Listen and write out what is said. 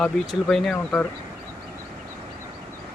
బీచ్ల పైనే ఉంటారు.